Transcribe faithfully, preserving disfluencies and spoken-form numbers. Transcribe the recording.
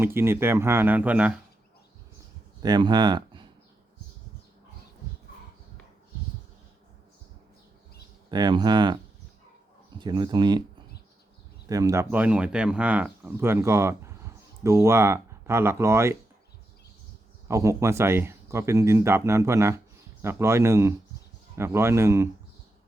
มื่อกี้นี่แต้มห้านั้นเพื่อนนะ แต้มห้า แต้มห้า เขียนไว้ตรงนี้ แต้มดับร้อยหน่วยแต้มห้าเพื่อนก็ ดูว่าถ้าหลักร้อย เอาหกมาใส่ก็เป็นดินดับนั้นเพื่อนนะหลักร้อยหนึ่ง หลักร้อยหนึ่ง